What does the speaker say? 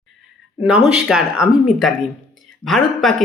নমস্কার, আমি মিতালি। ভারত।